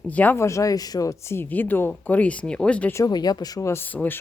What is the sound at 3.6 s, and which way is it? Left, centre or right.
Speech, left.